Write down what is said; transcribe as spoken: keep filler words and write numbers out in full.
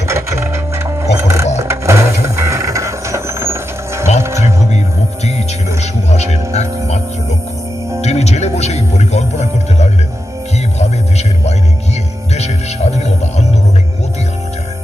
পথে, কখনো বা নজরদারি। মাতৃভূমির মুক্তি ছিল সুভাষের একমাত্র লক্ষ্য। তিনি জেলে বসেই পরিকল্পনা করতে লাগলেন কিভাবে দেশের বাইরে গিয়ে দেশের স্বাধীনতা আন্দোলনে গতি আনা যায়।